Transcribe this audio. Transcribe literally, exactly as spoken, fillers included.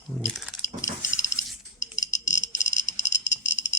От.